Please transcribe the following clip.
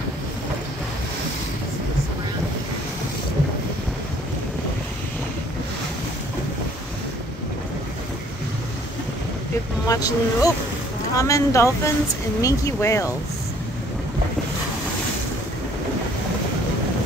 We've been watching common dolphins and minke whales.